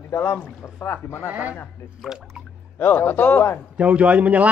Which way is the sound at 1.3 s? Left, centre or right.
Right.